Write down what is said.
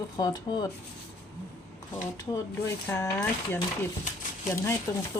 ขอโทษ ขอโทษด้วยค่ะ เขียนผิด เขียนให้ตรงๆ